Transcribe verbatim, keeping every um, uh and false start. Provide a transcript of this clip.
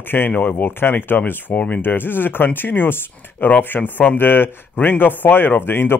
Volcano, a volcanic dome is forming there. This is a continuous eruption from the ring of fire of the Indo.